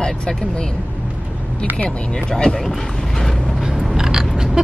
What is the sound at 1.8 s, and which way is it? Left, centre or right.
Speech, centre.